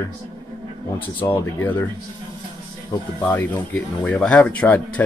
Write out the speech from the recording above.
Once it's all together. Hope the body don't get in the way of it. I haven't tried to